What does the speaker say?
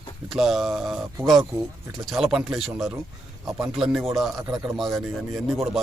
ఇట్లా పొగాకు, ఇట్లా చాలా పంటలు వేసి ఉన్నారు. ఆ పంటలన్నీ కూడా అక్కడక్కడ మాగాని కానీ అన్నీ కూడా బాగా.